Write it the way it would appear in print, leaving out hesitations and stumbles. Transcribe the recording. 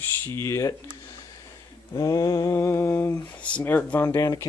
Shit. Some Erich von Daniken.